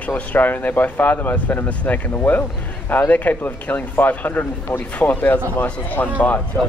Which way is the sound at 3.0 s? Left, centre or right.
Left.